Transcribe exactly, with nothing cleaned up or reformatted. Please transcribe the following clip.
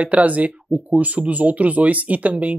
Trazer o curso dos outros dois e também.